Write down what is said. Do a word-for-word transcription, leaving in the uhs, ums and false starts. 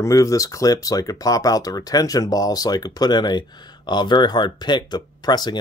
Remove this clip so I could pop out the retention ball so I could put in a, a very hard pick to pressing